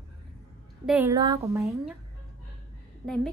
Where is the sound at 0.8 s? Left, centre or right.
Centre.